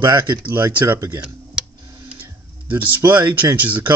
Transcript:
Back, it lights it up again. The display changes the color.